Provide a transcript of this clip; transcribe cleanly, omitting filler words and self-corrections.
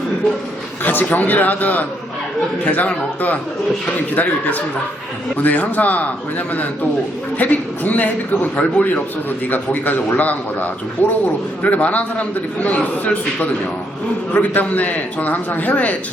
같이 경기를 하든 게장을 먹던 형님 기다리고 있겠습니다. 근데 항상 왜냐면은 또 국내 헤비급은 별 볼 일 없어도 네가 거기까지 올라간 거다. 좀 뽀록으로 이렇게 말하는 사람들이 분명히 있을 수 있거든요. 그렇기 때문에 저는 항상 해외.